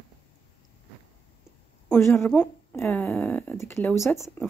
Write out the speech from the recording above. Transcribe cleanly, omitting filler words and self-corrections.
وجربوا ديك اللوزات.